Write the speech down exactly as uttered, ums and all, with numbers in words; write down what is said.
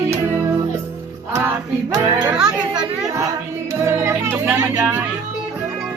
Happy birthday. Happy birthday. Tindog naman dahil.